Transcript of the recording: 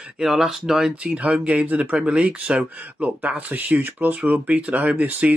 in our last 19 home games in the Premier League. So, look, that's a huge plus. We were unbeaten at home this season.